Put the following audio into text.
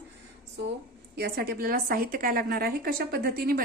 So यासाठी आपल्याला साहित्य काय लागणार आहे, कशा पद्धतीने.